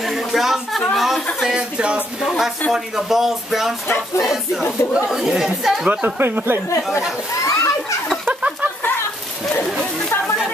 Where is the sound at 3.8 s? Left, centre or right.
Left.